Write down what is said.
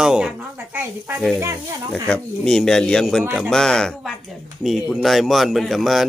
จากหนองตะไก้สิปั่นจักรยานเมือหนอง นะครับ มีแม่เลี้ยงเพิ่นก็มา อยู่วัดเดี๋ยวนี้ มีคุณนายม่อนเพิ่นก็มา